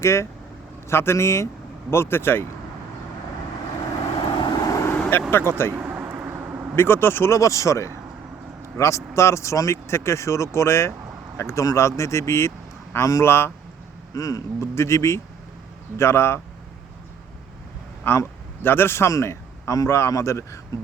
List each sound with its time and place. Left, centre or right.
0.0 s speech: left
4.4 s vehicle: left
4.7 s vehicle: left
4.9 s vehicle: left
5.3 s speech: left
5.8 s a sound: centre
6.7 s a man's voice: left
14.1 s speech: left
18.0 s a man's voice: left